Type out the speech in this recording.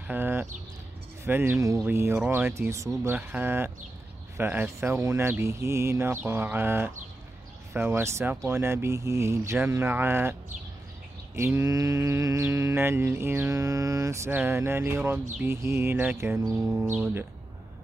فالمغيرات صبحا فأثرن به نقعا فوسطن به جمعا. إن الإنسان لربه لكنود.